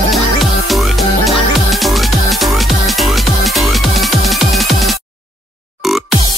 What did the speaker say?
(no speech)